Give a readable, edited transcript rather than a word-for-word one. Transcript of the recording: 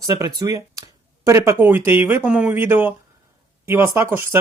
Все працює. Перепаковуйте і ви по моєму відео, і у вас також все.